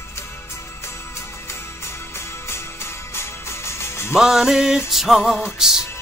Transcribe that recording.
Money talks.